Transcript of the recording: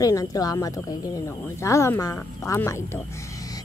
Nanti lama tuh kayak gini dong. Udah lama, lama itu.